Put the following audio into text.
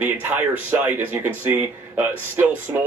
The entire site, as you can see, still smoldering.